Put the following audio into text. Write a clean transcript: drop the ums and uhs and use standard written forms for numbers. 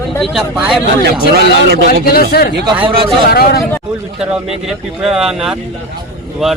तिच्या पाय त्या पोराला लागलं डोकं फुटलं. एका पोराचं. फुल विठ्ठलराव मेघरे, पिपळ राहणार.